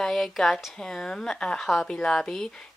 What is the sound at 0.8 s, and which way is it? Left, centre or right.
Speech, centre.